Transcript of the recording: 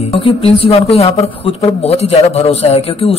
क्योंकि Prince yuan को यहाँ पर खुद पर बहुत ही ज्यादा भरोसा है, क्योंकि।